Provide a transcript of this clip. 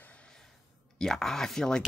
Yeah, I feel like